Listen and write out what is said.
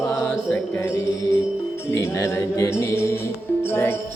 వాసకరీ దినరజనీ.